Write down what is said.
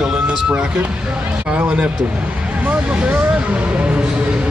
In this bracket, Kyle and Epton. Come on, LeBaron.